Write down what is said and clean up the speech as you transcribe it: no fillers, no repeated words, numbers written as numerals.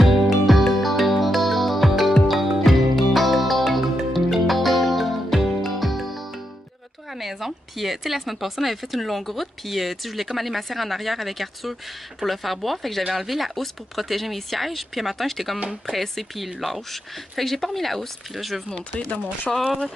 De retour à la maison, puis tu sais, la semaine passée, on avait fait une longue route, puis tu sais, je voulais comme aller m'asseoir en arrière avec Arthur pour le faire boire, fait que j'avais enlevé la housse pour protéger mes sièges, puis un matin, j'étais comme pressée puis lâche, fait que j'ai pas remis la housse, puis là, je vais vous montrer dans mon char.